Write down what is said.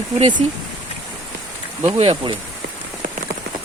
पुरेशी. बघूया पुढे.